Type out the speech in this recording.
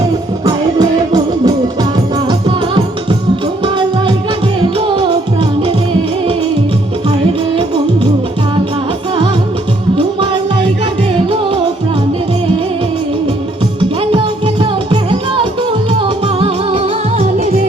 হায় রে বন্ধু কালা চান, তোমার লাইগা গেল প্রাণ রে। হায় রে বন্ধু কালা চান, তোমার লাইগা গেল প্রাণ রে। গেল গেল গেল কুলমান রে।